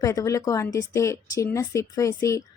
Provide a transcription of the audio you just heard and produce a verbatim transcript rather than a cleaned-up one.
పెదవులకు అందిస్తే చిన్న సిప్ వేసి.